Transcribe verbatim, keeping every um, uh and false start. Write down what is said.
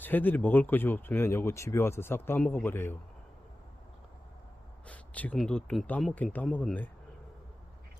새들이 먹을 것이 없으면 여기 집에 와서 싹 따먹어 버려요. 지금도 좀 따먹긴 따먹었네.